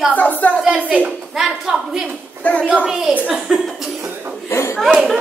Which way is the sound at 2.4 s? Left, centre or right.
Left.